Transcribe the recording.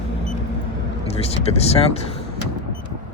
250.